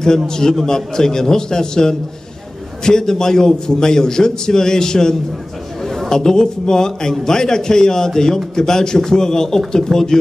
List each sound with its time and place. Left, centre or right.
0.3 s a man's voice: centre